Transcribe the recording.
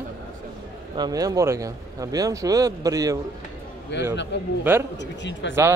Mana bu ham bor ekan. Ha, bu ham shu 1 yevro. Bu ham shunaqa, bu Bir uchinchi.